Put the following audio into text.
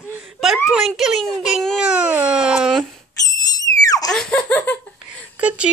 Pawg plees kiag li nkees. Koj tsis.